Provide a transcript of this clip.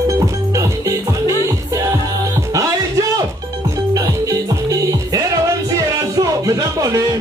Aijo. Era MC Erasto mĩtambonĩ.